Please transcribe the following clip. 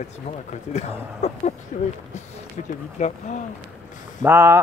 Bâtiment à côté de ceux qui habitent là. Bah.